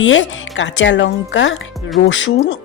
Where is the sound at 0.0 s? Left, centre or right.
Left.